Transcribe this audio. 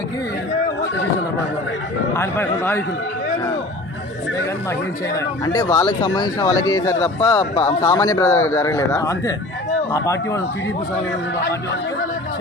శశి చంద్రబాబు గారు, ఆయన పై నాయకులు, అంతేగాని మాకేం చేయలేదు. అంటే వాళ్ళకి సంబంధించిన వాళ్ళకే చేశారు తప్ప సామాన్య ప్రజలకు జరగలేదా? అంతే. ఆ పార్టీ వాళ్ళు, టీడీపీ సంబంధించిన పార్టీ వాళ్ళకి.